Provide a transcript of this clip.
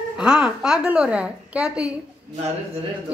हाँ, पागल हो रहा है क्या थी?